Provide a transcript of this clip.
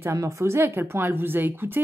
Métamorphosée, à quel point elle vous a écouté.